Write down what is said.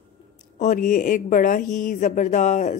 और ये एक बड़ा ही ज़बरदस्त।